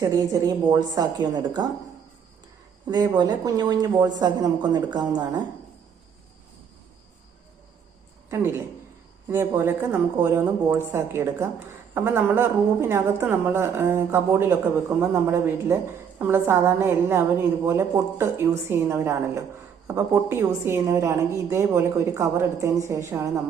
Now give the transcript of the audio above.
ചെറിയ ചെറിയ ബോൾസാക്കി ഒന്ന് എടുക്കാം. ഇതേപോലെ കുഞ്ഞു കുഞ്ഞു ബോൾസാക്കി നമുക്കൊന്ന് എടുക്കാവുന്നതാണ്. കണ്ടില്ലേ? ഇതേപോലെയൊക്കെ നമുക്ക് ഓരോന്നും ബോൾസാക്കി എടുക്കാം. അപ്പം നമ്മൾ റൂമിനകത്ത് നമ്മൾ കബോർഡിലൊക്കെ വെക്കുമ്പോൾ നമ്മുടെ വീട്ടിൽ നമ്മൾ സാധാരണ എല്ലാവരും ഇതുപോലെ പൊട്ട് യൂസ് ചെയ്യുന്നവരാണല്ലോ. അപ്പോൾ പൊട്ട് യൂസ് ചെയ്യുന്നവരാണെങ്കിൽ ഇതേപോലൊക്കെ ഒരു കവർ എടുത്തതിന് ശേഷമാണ് നമ്മൾ.